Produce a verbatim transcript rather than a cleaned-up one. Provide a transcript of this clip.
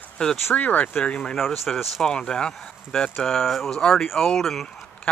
There's a tree right there you may notice that has fallen down, that uh, was already old and